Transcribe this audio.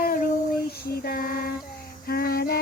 바로이시다.